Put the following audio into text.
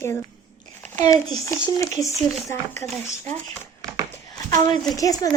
Evet, işte şimdi kesiyoruz arkadaşlar. Ama dur, kesmeden.